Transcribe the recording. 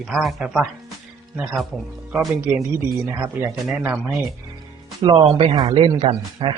ภาคแล้วปะ นะครับผมก็เป็นเกมที่ดีนะครับ อยากจะแนะนำให้ ลองไปหาเล่นกันนะ